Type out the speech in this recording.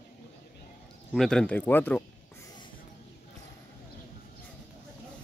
1:34.